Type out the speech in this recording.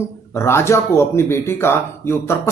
राजा को अपनी बेटी का ये उत्तर।